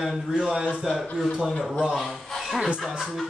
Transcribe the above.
And realized that we were playing it wrong this last week.